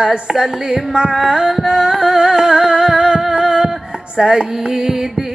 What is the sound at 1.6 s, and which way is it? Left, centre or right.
Music, right.